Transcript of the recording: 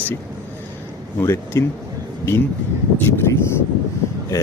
Nurettin bin Cibril.